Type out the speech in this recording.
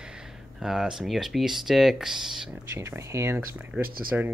Some USB sticks. I'm gonna change my hand because my wrist is starting